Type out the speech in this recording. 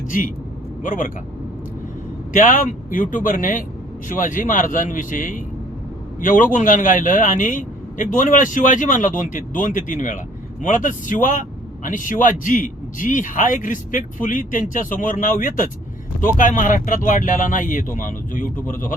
जी, बरोबर का? त्या युट्यूबरने शिवाजी महाराजांविषयी एवढं गुणगान गायलं आणि एक दोन वेळा शिवाजी मानला, दोन ते तीन वेळा. मुळातच शिवा आणि शिवाजी, जी हा एक रिस्पेक्टफुली त्यांच्या समोर नाव येतच. तो काय महाराष्ट्रात वाढलेला नाहीये तो माणूस, जो युट्यूबर जो होता.